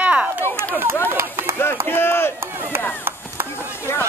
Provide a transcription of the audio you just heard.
Second! Yeah.